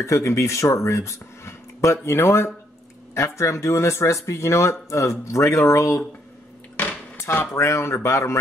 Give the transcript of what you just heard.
Cooking beef short ribs. But you know what? After I'm doing this recipe, you know what? A regular old top round or bottom